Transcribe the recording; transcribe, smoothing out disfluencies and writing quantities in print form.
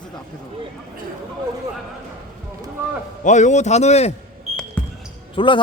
와, 용호 단호해. 졸라.